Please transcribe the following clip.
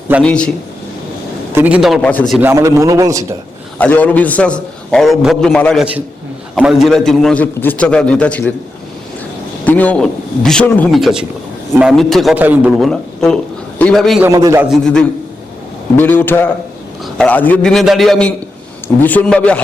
জানিয়েছি, তিনি কিন্তু আমার পাশে ছিলেন। আমাদের মনোবল সেটা। আজ অরূপ বিশ্বাস, অরূপ ভদ্র মারা গেছেন, আমাদের জেলায় তৃণমূল কংগ্রেসের প্রতিষ্ঠাতা নেতা ছিলেন, তিনিও ভীষণ ভূমিকা ছিল, মিথ্যে কথা আমি বলবো না। তো এইভাবেই আমাদের রাজনীতিতে বেড়ে ওঠা। আর আজকের দিনে দাঁড়িয়ে আমি ভীষণভাবে।